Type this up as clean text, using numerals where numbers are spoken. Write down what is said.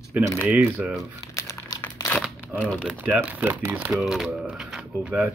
Been amazed of, I don't know, the depth that these go. Ovech